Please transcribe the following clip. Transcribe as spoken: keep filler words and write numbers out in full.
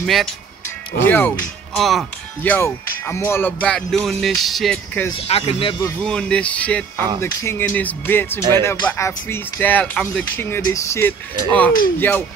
Met. Yo, uh, yo, I'm all about doing this shit, 'cause I could never ruin this shit. I'm the king in this bitch. Whenever I freestyle, I'm the king of this shit. Uh, yo.